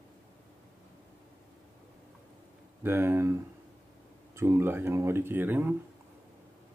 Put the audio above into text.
Dan jumlah yang mau dikirim.